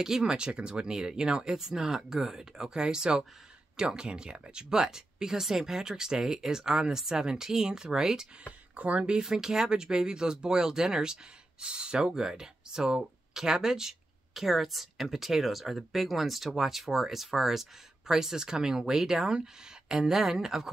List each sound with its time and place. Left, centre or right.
0.0 s speech: centre
8.7 s speech: right
9.2 s speech: centre